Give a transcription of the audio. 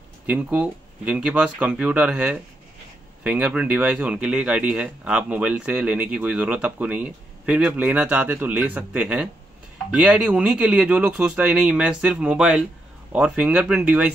जिनके पास कंप्यूटर है, fingerprint device है, उनके लिए एक आईडी है। आप मोबाइल से लेने की कोई ज़रूरत आपको नहीं है, फिर भी आप लेना चाहते तो ले सकते हैं। ये आईडी उन्हीं के लिए जो लोग सोचता है नहीं मैं सिर्फ मोबाइल और फिंगरप्रिंट डिवाइस।